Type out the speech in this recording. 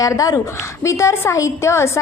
दारू, इतर साहित्य असा.